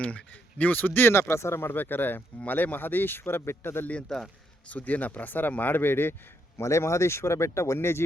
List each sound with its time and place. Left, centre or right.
0.0 s speech: left
1.1 s speech: left
4.1 s a man's voice: centre
4.7 s speech: left
6.6 s speech: left